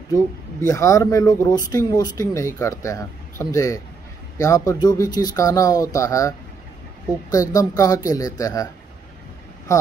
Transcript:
जो बिहार में लोग रोस्टिंग वोस्टिंग नहीं करते हैं, समझे। यहाँ पर जो भी चीज़ कहना होता है वो एकदम कह के लेते हैं। हाँ।